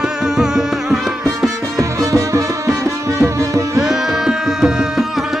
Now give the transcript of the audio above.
(no speech)